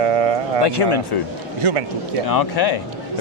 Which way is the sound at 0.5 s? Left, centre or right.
Left.